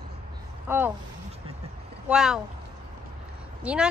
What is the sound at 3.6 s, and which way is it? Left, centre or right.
Speech, centre.